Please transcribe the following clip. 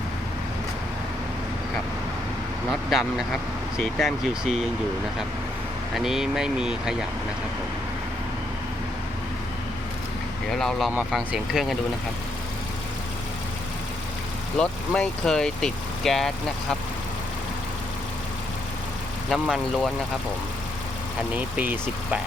ครับ น็อตดำนะครับ สีแต้ม QC ยังอยู่นะครับ อันนี้ไม่มีขยับนะครับผม เดี๋ยวเราลองมาฟังเสียงเครื่องกันดูนะครับ รถไม่เคยติดแก๊สนะครับ น้ำมันล้วนนะครับผม คันนี้ปี 18